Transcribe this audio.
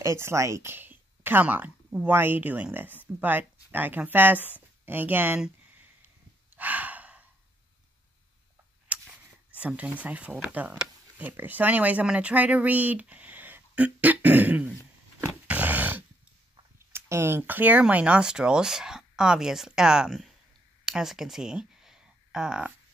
It's like, come on, why are you doing this? But I confess, again, sometimes I fold the paper. So anyways, I'm going to try to read and clear my nostrils, obviously, as you can see.